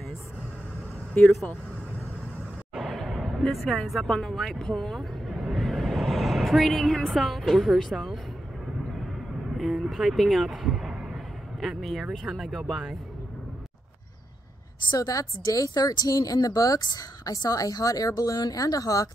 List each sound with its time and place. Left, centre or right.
1.2 s speech: centre
2.7 s speech: centre
9.6 s speech: centre
15.0 s speech: left